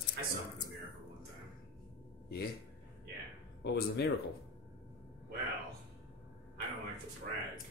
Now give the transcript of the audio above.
I summoned a miracle one time. Yeah? Yeah. What was the miracle? Well, I don't like to brag.